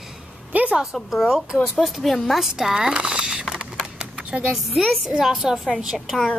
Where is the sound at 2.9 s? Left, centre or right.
Centre.